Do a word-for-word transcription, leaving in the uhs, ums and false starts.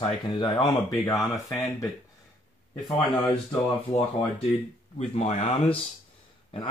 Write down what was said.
Taken today. I'm a big Arrma fan, but if I nosedived like I did with my Arrmas, and